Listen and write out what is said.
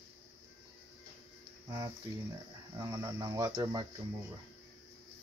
Mga cleaner, ng watermark remover.